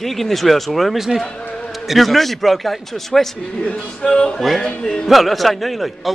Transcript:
Gig in this rehearsal room, isn't it? You've nearly broke out into a sweat. Where? Well, I'd say nearly. Oh,